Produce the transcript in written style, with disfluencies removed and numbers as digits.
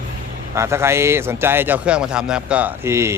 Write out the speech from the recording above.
ถ้าใครสนใจจะเอาเครื่องมาทำนะครับก็ที่